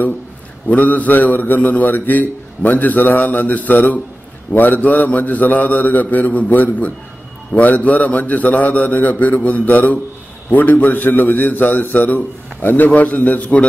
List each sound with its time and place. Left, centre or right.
0.7 s a man's voice: left